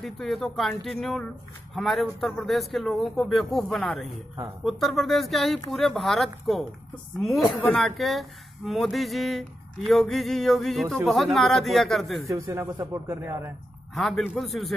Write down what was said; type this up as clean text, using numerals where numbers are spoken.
तो ये तो कंटिन्यू हमारे उत्तर प्रदेश के लोगों को बेवकूफ बना रही है। हाँ। उत्तर प्रदेश क्या ही पूरे भारत को मूर्ख बना के मोदी जी, योगी जी, योगी जी तो बहुत नारा दिया करते थे। शिवसेना को सपोर्ट करने आ रहे हैं। हाँ बिल्कुल, शिवसेना।